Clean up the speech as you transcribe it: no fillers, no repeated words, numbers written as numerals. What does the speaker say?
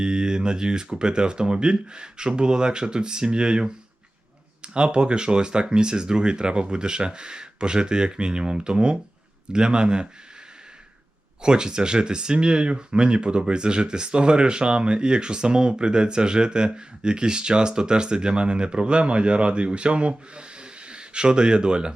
І надіюсь купити автомобіль, щоб було легше тут з сім'єю. А поки що ось так місяць другий треба буде ще пожити як мінімум. Тому для мене хочеться жити з сім'єю, мені подобається жити з товаришами, і якщо самому прийдеться жити якийсь час, то теж це для мене не проблема. Я радий усьому, що дає доля.